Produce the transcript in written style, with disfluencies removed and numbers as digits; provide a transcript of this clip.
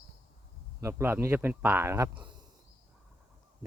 รอบๆนี้จะเป็นป่านะครับ